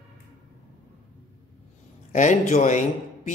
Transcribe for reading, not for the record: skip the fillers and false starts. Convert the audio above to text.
And join